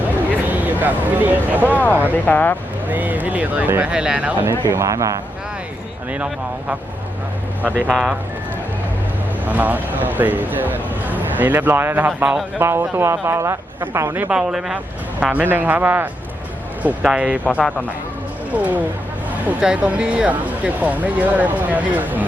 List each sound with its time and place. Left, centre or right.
0.4 s speech: right
1.7 s speech: left
2.9 s speech: right
4.7 s speech: right
6.1 s speech: centre
9.5 s speech: right
12.6 s a man's voice: right
14.2 s speech: centre
16.8 s speech: centre
17.6 s speech: centre
18.5 s speech: centre